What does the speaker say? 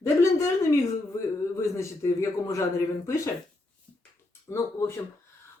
Деблін теж не міг визначити, в якому жанрі він пише. Ну, в общем,